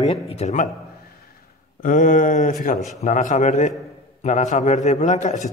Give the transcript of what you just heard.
Bien y tres mal. Fijaros, naranja, verde, naranja, verde, blanca. Este